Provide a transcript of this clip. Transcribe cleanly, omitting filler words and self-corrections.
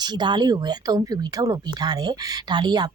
ချည်သားလေးကိုပဲအသုံးပြုပြီးထုတ်လုပ်ပေးထားတယ်။ဒါလေးက